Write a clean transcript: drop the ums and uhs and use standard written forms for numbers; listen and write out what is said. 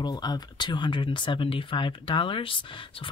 Total of $275. So